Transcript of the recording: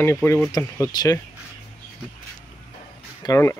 পরিবর্তন হচ্ছে, কারণ।